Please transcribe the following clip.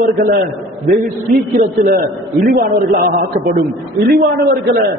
வெகு சீக்கிரத்தில் இழிவானவர்களாக ஆக்கப்படும். இழிவானவர்களை.